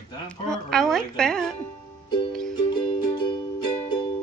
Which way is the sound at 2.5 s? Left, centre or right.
Centre.